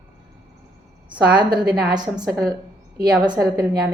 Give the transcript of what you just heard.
സ്വാതന്ത്ര്യദിന ആശംസകൾ ഈ അവസരത്തിൽ ഞാൻ.